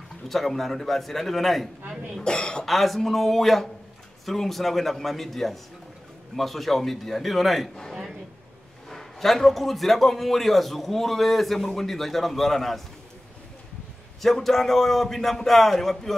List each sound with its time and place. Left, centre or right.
0.3 s a man's voice: centre
2.1 s speech: left
2.6 s a man's voice: centre
8.8 s a man's voice: centre
14.2 s a man's voice: centre